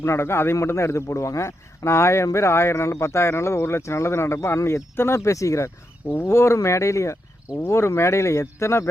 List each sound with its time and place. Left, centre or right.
0.0 s speech: left